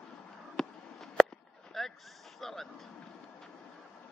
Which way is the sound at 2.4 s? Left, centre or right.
Centre.